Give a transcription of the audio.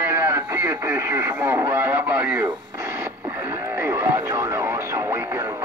Ran out of tear tissue, small fry. How about you? Hey, Roger, on the awesome weekend.